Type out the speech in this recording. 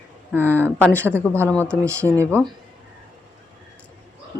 পানির সাথে খুব ভালো মতো মিশিয়ে নেব।